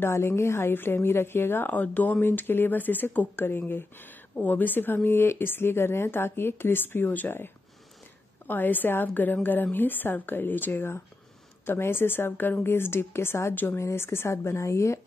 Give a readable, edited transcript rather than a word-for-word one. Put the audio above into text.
डालेंगे, high flame ही रखिएगा और 2 मिनट के लिए बस इसे कुक करेंगे। वो भी सिर्फ हम ये इसलिए कर रहे हैं ताकि ये क्रिस्पी हो जाए। और इसे आप गरम गरम ही सर्व कर लीजिएगा। तो मैं इसे सर्व करूँगी इस डिप के साथ जो मैंने इसके साथ बनाई है।